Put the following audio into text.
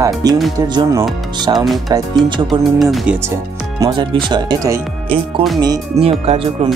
আর ইউনিটের জন্য শাওমি প্রায় 300 কর্মী নিয়োগ দিয়েছে। মজার বিষয় এটাই, এই কর্মী নিয়োগ কার্যক্রম।